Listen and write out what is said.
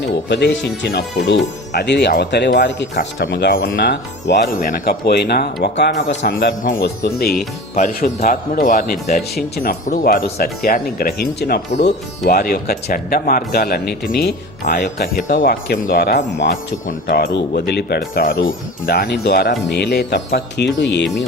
ఉపదేశించినప్పుడు అది అవతలి వారికి కష్టముగా ఉన్నా, వారు వినకపోయినా ఒకానొక సందర్భం వస్తుంది. పరిశుద్ధాత్ముడు వారిని దర్శించినప్పుడు, వారు సత్యాన్ని గ్రహించినప్పుడు వారి యొక్క చెడ్డ మార్గాలన్నిటినీ ఆ యొక్క హితవాక్యం ద్వారా మార్చుకుంటారు, వదిలిపెడతారు. దాని ద్వారా మేలే తప్ప కీడు ఏమీ.